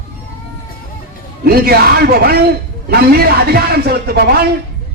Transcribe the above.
இங்கே ஆள்பவன், நம் மீது அதிகாரம் செலுத்துபவன்.